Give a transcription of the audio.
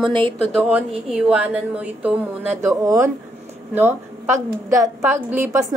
Mo na ito doon, iiwanan mo ito muna doon, no? Paglipas.